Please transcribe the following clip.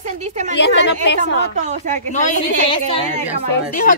Sentiste manejar esta moto? O sea, que no, y dice que dijo.